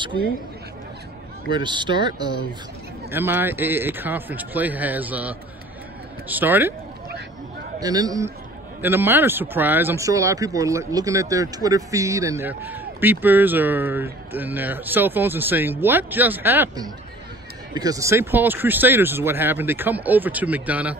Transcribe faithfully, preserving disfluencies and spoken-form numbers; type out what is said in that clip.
School, where the start of M I A A conference play has uh, started. And in, in a minor surprise, I'm sure a lot of people are looking at their Twitter feed and their beepers or and their cell phones and saying, what just happened? Because the Saint Paul's Crusaders is what happened. They come over to McDonogh.